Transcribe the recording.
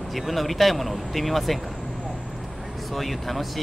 自分の売りたいものを売ってみませんか。そういう楽しい。